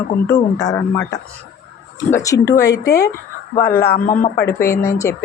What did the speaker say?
అనుకుంటూ ఉంటారనమాట. ఇంకా చింటూ అయితే వాళ్ళ అమ్మమ్మ పడిపోయిందని చెప్పి.